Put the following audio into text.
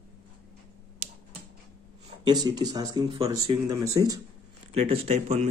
Yes, it is asking for receiving the message. Let us type one.